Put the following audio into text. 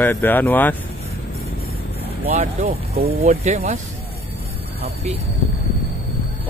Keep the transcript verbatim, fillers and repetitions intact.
Edan, Mas. Waduh, gede, Mas. Api.